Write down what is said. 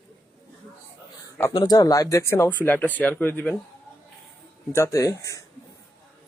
আপনারা যারা লাইভ দেখছেন অবশ্যই লাইভটা শেয়ার করে দিবেন, যাতে।